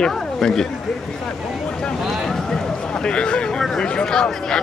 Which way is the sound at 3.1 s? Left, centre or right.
Centre.